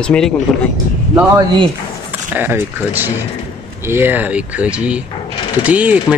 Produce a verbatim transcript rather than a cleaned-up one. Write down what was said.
मेरे एक मिनट बनाई। लो जी। ए वेखो जी, ये वेखो जी। तो एक मिनट।